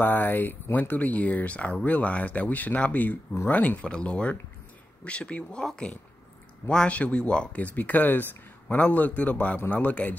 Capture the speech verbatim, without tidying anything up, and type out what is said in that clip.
I went through the years, I realized that we should not be running for the Lord. We should be walking. Why should we walk? It's because when I look through the Bible and I look at